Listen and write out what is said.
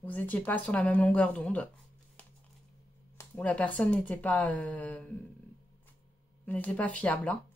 Vous n'étiez pas sur la même longueur d'onde. Ou la personne n'était pas fiable. Hein.